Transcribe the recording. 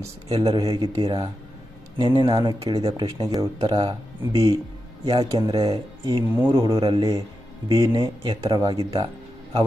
ಎಲ್ಲರೂ ಹೇಗಿದ್ದೀರಾ? ನಿನ್ನೆ ನಾನು ಕೇಳಿದ ಪ್ರಶ್ನೆಗೆ ಉತ್ತರ ಬಿ. ಯಾಕೆಂದರೆ ಈ ಮೂರು ಹುಡುಗರಲ್ಲಿ ಬಿನೇ ಎತ್ತರವಾಗಿದ್ದ.